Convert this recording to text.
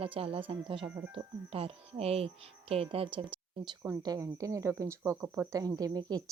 చాలా సంతోషపడుతూ ఉంటారు. ఏయ్ కేదార్, నిరూపించుకుంటే ఏంటి, నిరూపించుకోకపోతే ఏంటి, మీకు.